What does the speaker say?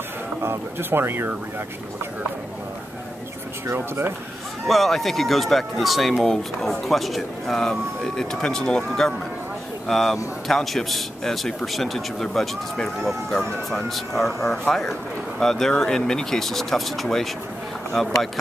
But just wondering your reaction to what you heard from Mr. Fitzgerald today. Well, I think it goes back to the same old question. It depends on the local government. Townships, as a percentage of their budget that's made up of local government funds, are higher. They're in many cases tough situation. By